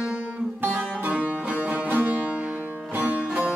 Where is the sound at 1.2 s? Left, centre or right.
Right.